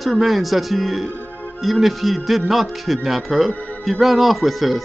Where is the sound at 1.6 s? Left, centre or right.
Centre.